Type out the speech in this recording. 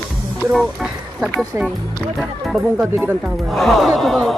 Pero sad to say, mabungkag gid ang tower. Ito bang.